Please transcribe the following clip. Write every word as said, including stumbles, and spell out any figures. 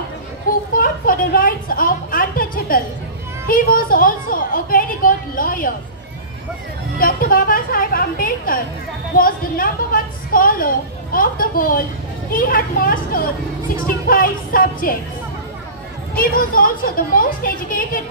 Who fought for the rights of untouchable. He was also a very good lawyer. Doctor Babasaheb Ambedkar was the number one scholar of the world. He had mastered sixty-five subjects. He was also the most educated.